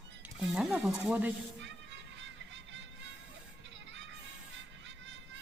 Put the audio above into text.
У мене виходить.